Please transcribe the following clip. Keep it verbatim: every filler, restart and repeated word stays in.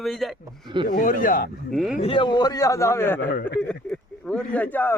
વહી જાય. ઓરિયા, એ ઓરિયા જ આવે, ઓરિયા ક્યાં?